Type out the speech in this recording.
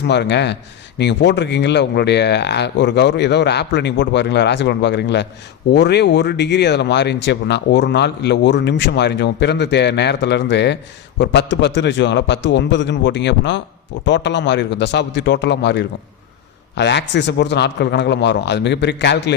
மாறுங்க. நீங்கள் போட்டிருக்கீங்கள உங்களுடைய ஒரு ஏதோ ஒரு ஆப்பில் நீங்கள் போட்டு பாருங்களா, ராசி பலன் பார்க்குறீங்களா, ஒரே ஒரு டிகிரி அதில் மாறிந்துச்சு அப்படின்னா, ஒரு நாள் இல்லை ஒரு நிமிஷம் மாறிந்துச்சு, உங்கள் பிறந்த நேரத்துலேருந்து ஒரு 10:10ன்னு வச்சுக்கோங்களேன், 10:09க்குன்னு போட்டிங்க அப்படின்னா டோட்டலாக மாறி இருக்கும். தசாபுத்தி டோட்டலாக மாறி இருக்கும். அது ஆக்சிஸை பொறுத்து நாட்கள் கணக்கில் மாறும். அது மிகப்பெரிய.